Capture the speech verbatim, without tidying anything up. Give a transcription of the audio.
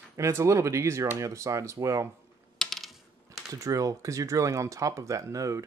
And it's a little bit easier on the other side as well to drill, 'cause you're drilling on top of that node.